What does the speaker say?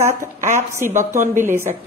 साथ आप sea buckthorn भी ले सकते।